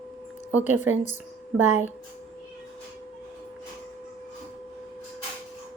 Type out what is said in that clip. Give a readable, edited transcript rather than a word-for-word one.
Okay friends, bye.